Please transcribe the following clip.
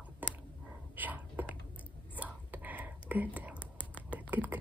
Sharp, soft, good, good, good, good.